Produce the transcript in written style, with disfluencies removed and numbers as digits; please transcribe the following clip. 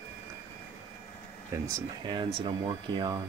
Then some hands that I'm working on.